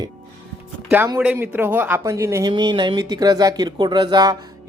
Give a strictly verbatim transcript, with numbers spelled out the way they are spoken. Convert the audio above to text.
त्यामुळे मित्र हो, आपण जी नेहमी नैमित्तिक रजा, किरकोळ रजा.